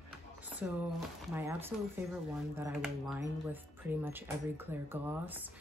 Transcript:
So my absolute favorite one that I will line with pretty much every clear gloss